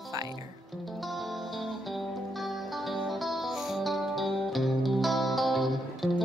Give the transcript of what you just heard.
Fire.